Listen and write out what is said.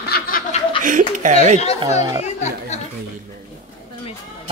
Qué bicha.